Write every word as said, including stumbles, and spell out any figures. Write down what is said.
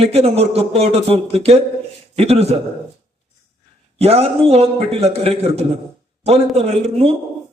ನಮ್ಮವ್ರ ಕಪ್ಪಾಟ ತೋರಿಸ್ಲಿಕ್ಕೆ ಇದ್ರು ಸರ್. ಯಾರನ್ನೂ ಹೋಗ್ಬಿಟ್ಟಿಲ್ಲ ಕಾರ್ಯಕರ್ತರನ್ನ, ಪೊಲೀಸರೆಲ್ಲರನ್ನೂ.